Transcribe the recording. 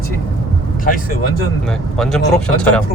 다 있어요. 완전 네, 완전 풀옵션 차량.